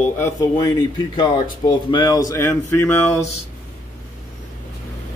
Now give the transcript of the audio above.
Ethel Wayne peacocks, both males and females.